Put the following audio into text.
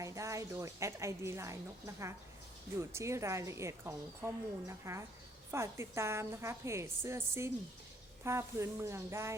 ได้โดย @ID Line นกนะคะ อยู่ที่รายละเอียดของข้อมูลนะคะ ฝากติดตามนะคะเพจเสื้อซิ่น ผ้าพื้นเมืองได้